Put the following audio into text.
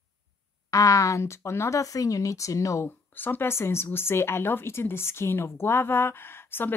And another thing you need to know, some persons will say, I love eating the skin of guava. Some